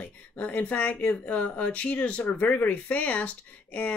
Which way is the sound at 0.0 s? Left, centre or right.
Left.